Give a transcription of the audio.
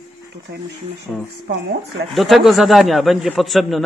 Tutaj musimy się wspomóc lekko. Do tego zadania będzie potrzebny.